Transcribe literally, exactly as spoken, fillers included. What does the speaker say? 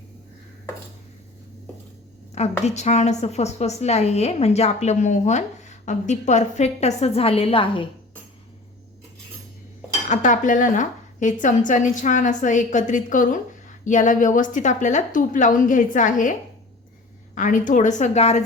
अगदी छान असं फसफसलं आहे हे, म्हणजे आपलं मोहन अगदी परफेक्ट असं झालेलं आहे. आता आपल्याला ना हे चमचाने छान असं एकत्रित करून याला व्यवस्थित आपल्याला तूप लावून घ्यायचं आहे आणि थोडंसं गार.